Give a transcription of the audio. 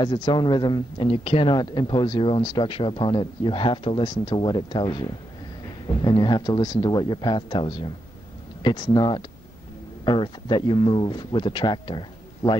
Has its own rhythm, and you cannot impose your own structure upon it. You have to listen to what it tells you, and you have to listen to what your path tells you. It's not earth that you move with a tractor. Life.